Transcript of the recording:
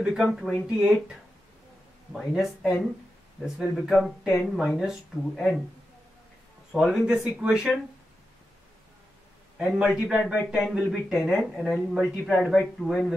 Become 28 minus n. This will become 10 minus 2n. Solving this equation, n multiplied by 10 will be 10n and n multiplied by 2n will